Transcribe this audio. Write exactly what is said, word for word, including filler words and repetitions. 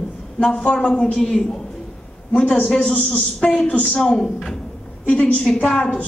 Na forma com que muitas vezes os suspeitos são identificados.